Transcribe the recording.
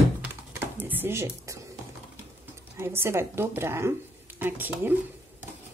Desse jeito. Aí, você vai dobrar aqui.